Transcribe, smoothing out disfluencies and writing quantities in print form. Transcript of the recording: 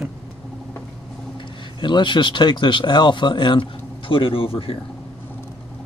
And let's just take this alpha and put it over here.